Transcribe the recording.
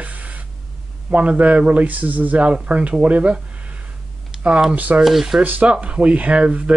One of the releases is out of print or whatever. So first up we have